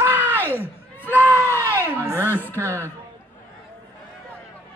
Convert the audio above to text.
Hey! Flames! Eske.